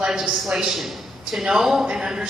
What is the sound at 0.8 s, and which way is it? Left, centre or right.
A man's voice, centre.